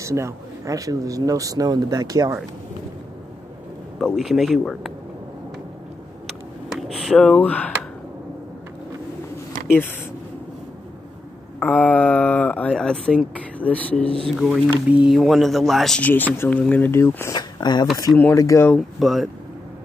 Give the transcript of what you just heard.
Snow. Actually, there's no snow in the backyard. But we can make it work. So, if I think this is going to be one of the last Jason films I'm going to do. I have a few more to go, but